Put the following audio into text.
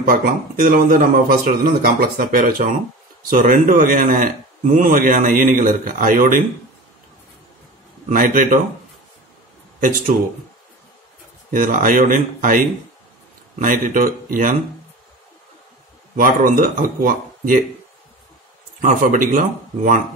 பார்க்கலாம். இதில் வந்து நம்ம ஃபர்ஸ்ட் எடுத்தோம்னா இந்த காம்ப்ளெக்ஸ் தான் பேர் வச்சாகணும். ஸோ ரெண்டு வகையான மூணு வகையான ஈனிகள் இருக்கு. Iodine, நைட்ரேட்டோ, H2O. இதில் iodine I, nitrato N, water வந்து அக்வா ஏ, ஆல்பாபெட்டிக்கலாக 1.